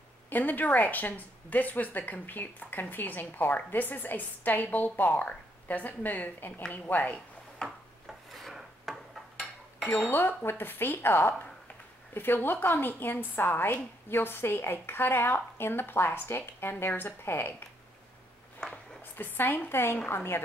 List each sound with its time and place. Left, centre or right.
0.3 s a woman's voice: left
7.6 s filing: centre
9.8 s speech: left
18.6 s a sound: centre
19.1 s a woman's voice: left